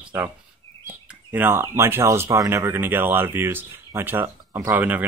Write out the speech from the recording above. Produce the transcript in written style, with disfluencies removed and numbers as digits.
So, you know, my channel is probably never going to get a lot of views. I'm probably never